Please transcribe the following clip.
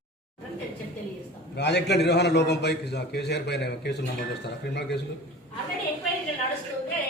అని తెలియజేస్తాం. ప్రాజెక్టుల నిర్వహణ లోపంపై కేసీఆర్ పైన కేసులు నమోదు చేస్తారా? క్రిమినల్ కేసులు? ఆల్రెడీ ఎంక్వైరీ నడుస్తుంది.